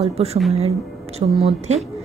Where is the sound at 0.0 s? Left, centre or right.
Right.